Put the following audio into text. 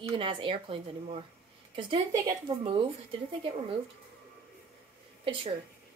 Even has airplanes anymore. Because didn't they get removed? Didn't they get removed? Pretty sure.